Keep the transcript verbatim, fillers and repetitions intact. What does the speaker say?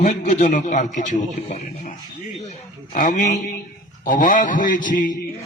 দুর্ভাগ্যজনক আর কিছু হতে পারে না। আমি অবাক হয়েছি।